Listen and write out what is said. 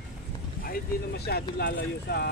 Ay, hindi na masyado lalayo sa.